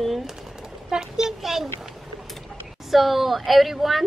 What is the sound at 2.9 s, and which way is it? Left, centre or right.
Speech, centre.